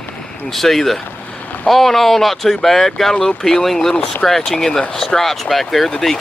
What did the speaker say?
You can see the all in all, not too bad. Got a little peeling, little scratching in the stripes back there, the